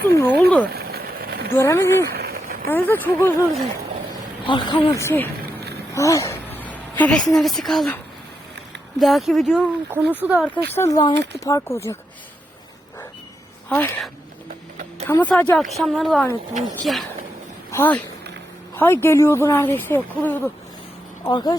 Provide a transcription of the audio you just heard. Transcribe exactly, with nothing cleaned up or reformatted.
Ne oldu? Göremedim. Ben de çok özür dilerim. Arkamda bir şey. Ay, nefesi nefesi kaldım. Bir dahaki videonun konusu da arkadaşlar lanetli park olacak. Hay. Ama sadece akşamları lanetli bu iki yer. Hay. Hay geliyordu neredeyse yakalıyordu. Arkadaşlar.